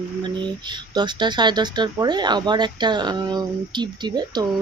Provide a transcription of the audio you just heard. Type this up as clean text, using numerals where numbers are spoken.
মানে 10টা 10:30টার পরে আবার একটা টিপ দিবে। তো।